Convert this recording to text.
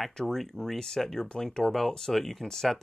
Factory reset your Blink doorbell so that you can set